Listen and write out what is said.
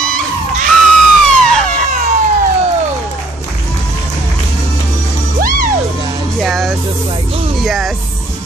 Yes. Just like, yes.